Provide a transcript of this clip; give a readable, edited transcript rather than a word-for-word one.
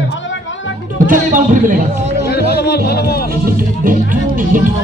चलिए बाउंड्री मिलेगा।